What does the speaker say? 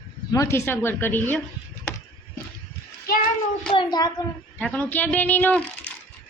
મોટી સગવડ કરી લ્યો. ક્યાં ઉપર ઢાંકણું? ઢાંકણું ક્યાં બેનીનું?